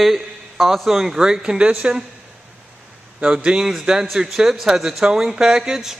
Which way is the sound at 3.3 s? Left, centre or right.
Centre.